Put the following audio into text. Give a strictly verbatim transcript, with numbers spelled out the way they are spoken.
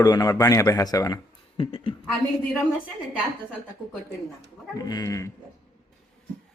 અમારા ભાણિયા ભાઈ હાસવાના. આ મેઘદી રમે છે ને, ત્યાં ચાલતા ચાલતા કુકર કરી નાખો, બરાબર? હમ.